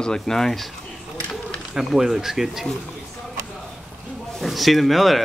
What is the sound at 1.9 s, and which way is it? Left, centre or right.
Speech, centre.